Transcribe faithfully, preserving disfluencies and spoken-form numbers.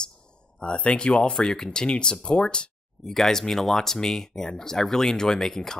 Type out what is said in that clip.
Uh, thank you all for your continued support. You guys mean a lot to me, and I really enjoy making content.